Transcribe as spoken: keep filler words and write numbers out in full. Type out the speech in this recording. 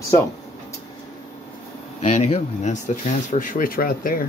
So, anywho, and that's the transfer switch right there.